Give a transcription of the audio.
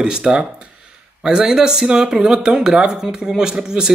tá? Mas ainda assim não é um problema tão grave quanto que eu vou mostrar para vocês.